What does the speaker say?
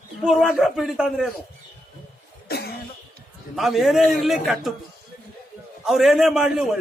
ಪೂರ್ವಾಗ್ರಹ ಪೀಡಿತ ಅಂದ್ರೆ ಏನು? ನಾವೇನೇ ಇರ್ಲಿ ಕೆಟ್ಟದ್ದು, ಅವ್ರೇನೇ ಮಾಡ್ಲಿ ಒಳ್ಳೆ.